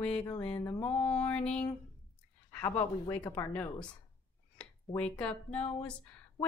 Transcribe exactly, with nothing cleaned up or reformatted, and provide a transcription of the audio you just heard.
Wiggle in the morning. How about we wake up our nose? Wake up nose.